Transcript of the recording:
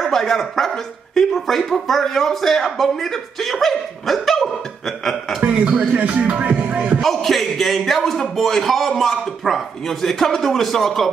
Everybody got a preference. He prefer, you know what I'm saying? I both need to your race. Let's do it. Where can she be? Okay, gang, that was the boy Hallmark the Prophet. You know what I'm saying? Coming through with a song called